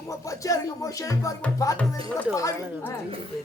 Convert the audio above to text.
பச்சையா இருக்குமோ, ஷேப்பா இருக்குமோ, பார்த்தது இல்லை பாவி.